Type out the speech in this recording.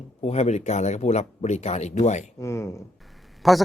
ผู้ให้บริการและก็ผู้รับบริการอีกด้วย พัก